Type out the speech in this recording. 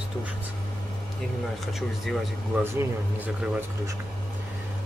Тушится. Именно я хочу сделать глазунью, не закрывать крышкой.